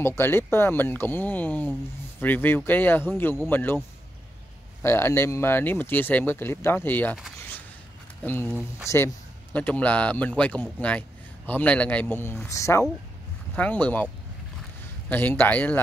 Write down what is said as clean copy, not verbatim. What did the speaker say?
Một clip mình cũng review cái hướng dương của mình luôn. Anh em nếu mà chưa xem cái clip đó thì xem. Nói chung là mình quay cùng một ngày. Hôm nay là ngày mùng 6 tháng 11. Hiện tại là.